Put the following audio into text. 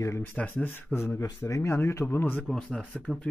Girelim isterseniz, hızını göstereyim. Yani YouTube'un hızı konusunda sıkıntı.